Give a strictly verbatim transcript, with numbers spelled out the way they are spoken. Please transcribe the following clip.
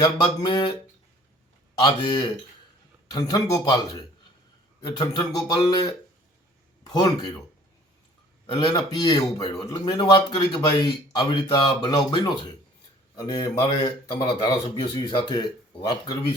ત્યારબાદ મેં આ જે ઠનઠન ગોપાલ છે એ ઠનઠન ગોપાલને ફોન કર્યો, એટલે એના પીએ ઉપાડ્યો. એટલે મેં એને વાત કરી કે ભાઈ, આવી રીતે આ બનાવ બન્યો છે અને મારે તમારા ધારાસભ્યશ્રી સાથે વાત કરવી.